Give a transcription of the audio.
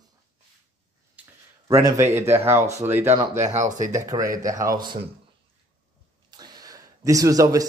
Renovated their house, so they done up their house, they decorated their house, and this was obviously